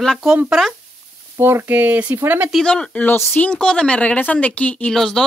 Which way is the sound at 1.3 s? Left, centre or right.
Right.